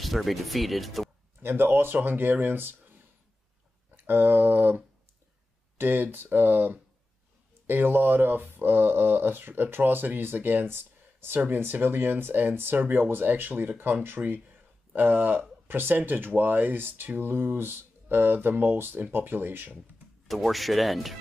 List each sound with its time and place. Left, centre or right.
0.0 s speech: centre
1.4 s speech: right
3.9 s speech: right
20.2 s speech: centre